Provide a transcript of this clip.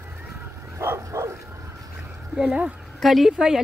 Yala, Khalifa.